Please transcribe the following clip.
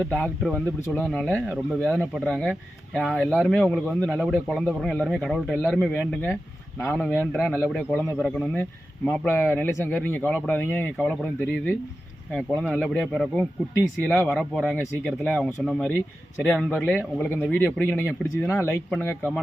Doctor வந்து இப்படி சொல்றதுனால ரொம்ப வேதனைப்படுறாங்க. எல்லாருமே உங்களுக்கு வந்து நல்லபடியாக குழந்தை பிறக்கணும். எல்லாருமே கடவுள்கிட்ட எல்லாருமே வேண்டுங்க. நானும் வேண்டுறேன் நல்லபடியாக குழந்தை பிறக்கணும்னு. மாப்பிள்ளை நெல்லைசங்கர், நீங்கள் கவலைப்படாதீங்க, நீங்கள் கவலைப்படணும்னு தெரியுது. குழந்தை நல்லபடியாக பிறக்கும். குட்டி சீலாக வரப்போகிறாங்க சீக்கிரத்தில், அவங்க சொன்ன மாதிரி. சரியா நண்பர்களே, உங்களுக்கு இந்த வீடியோ பிடிக்கணும், நீங்கள் பிடிச்சதுன்னா லைக் பண்ணுங்கள், கமெண்ட்.